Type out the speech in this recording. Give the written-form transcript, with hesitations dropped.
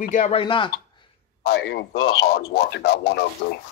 We got right now? I am the hardest working, not one of them.